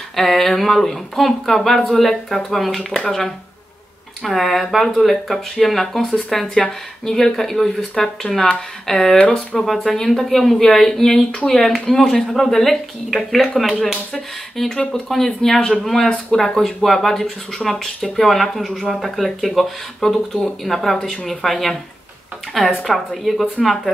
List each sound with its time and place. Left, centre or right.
0.1 s speech: centre
16.4 s speech: centre
20.0 s speech: centre
22.8 s speech: centre